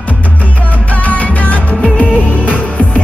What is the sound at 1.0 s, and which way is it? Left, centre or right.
Music, left.